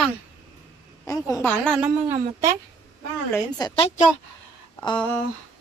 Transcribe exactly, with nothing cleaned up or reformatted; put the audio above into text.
Em cũng bán là năm mươi ngàn một tép. Bác nào lấy em sẽ tách cho. Ờ,